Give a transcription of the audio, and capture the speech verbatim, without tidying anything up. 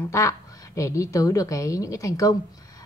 Tạo để đi tới được cái những cái thành công.